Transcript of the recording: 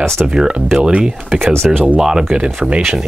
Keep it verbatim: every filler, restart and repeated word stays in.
Best of your ability, because there's a lot of good information here.